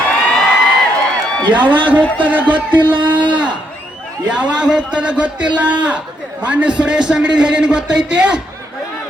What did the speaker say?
ಯಾವಾಗ ಹೋಗ್ತದ ಗೊತ್ತಿಲ್ಲ, ಯಾವಾಗ ಹೋಗ್ತದ ಗೊತ್ತಿಲ್ಲ. ಮೊನ್ನೆ ಸುರೇಶ್ ಅಂಗಡಿ ಹೇಳಿನ ಗೊತ್ತೈತಿ.